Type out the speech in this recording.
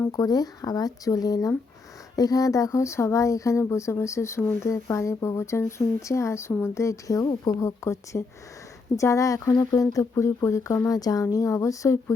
করে আবার চলে এলাম। এখানে দেখো সবাই এখানে বসে বসে সমুদ্রের পাড়ে প্রবচন শুনছে আর সমুদ্রের ঢেউ উপভোগ করছে। যারা এখনও পর্যন্ত পুরী পরিক্রমা যাওনি, অবশ্যই।